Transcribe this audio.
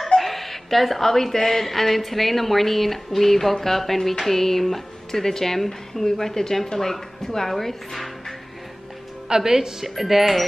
That's all we did. And then today in the morning, we woke up and we came to the gym. And we were at the gym for like 2 hours. A bitch dead.